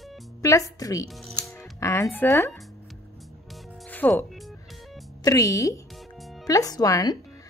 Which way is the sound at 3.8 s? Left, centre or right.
Centre.